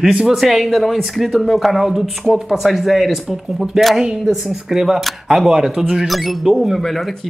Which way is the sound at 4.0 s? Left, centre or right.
Centre.